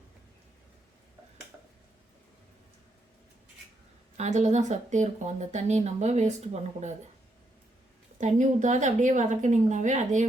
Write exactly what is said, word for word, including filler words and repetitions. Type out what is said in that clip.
அதில் தான் சத்தே இருக்கும். அந்த தண்ணியை நம்ம வேஸ்ட்டு பண்ணக்கூடாது. தண்ணி ஊற்றாத அப்படியே வதக்குனிங்கனாவே அதே.